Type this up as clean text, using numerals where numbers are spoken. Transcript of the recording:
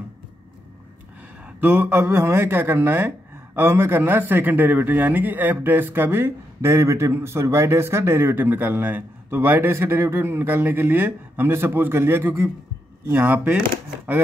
तो अब हमें क्या करना है, अब हमें करना है सेकंड डेरिवेटिव, यानी कि एफ डैश का भी derivative, sorry Y dash का डेरिवेटिव निकालना है। तो वाई डैश का डेरिवेटिव निकालने के लिए हमने सपोज कर लिया, क्योंकि यहाँ पे अगर